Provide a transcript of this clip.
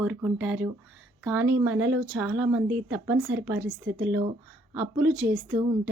కోరుకుంటారు. కానీ మనలో చాలామంది తప్పనిసరి పరిస్థితుల్లో అప్పులు చేస్తూ ఉంటారు.